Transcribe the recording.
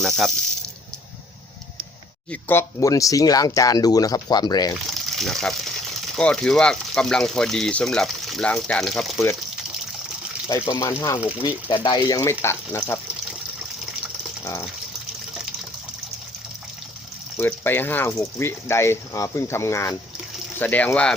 นะครับ ที่ก๊อกบนซิงค์ล้างจานดูนะครับ ความแรงนะครับ ก็ถือว่ากำลังพอดีสำหรับล้างจานนะครับ เปิด ไปประมาณ 5-6 วิแต่ไดยังไม่ตัดนะครับ เปิดไป 5-6 วิไดเพิ่งทำงาน แสดงว่า